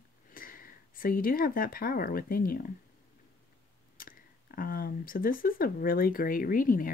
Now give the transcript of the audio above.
So you do have that power within you. So this is a really great reading,